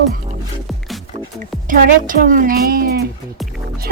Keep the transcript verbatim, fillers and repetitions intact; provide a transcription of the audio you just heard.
결핵형네.